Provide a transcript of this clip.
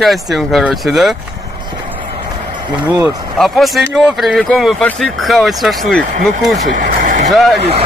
Участием, короче, да? Вот. А после него прямиком мы пошли хавать шашлык. Ну, кушать, жарить.